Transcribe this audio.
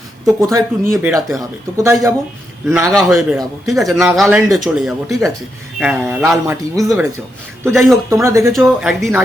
তো কোথায় একটু নিয়ে বেড়াতে হবে। তো কোথায় যাব? নাগা হয়ে বেড়াবো, ঠিক আছে, নাগাল্যান্ডে চলে যাব, ঠিক আছে, লাল মাটি, বুঝতে পেরেছো? তো যাই হোক, তোমরা দেখেছো একদিন।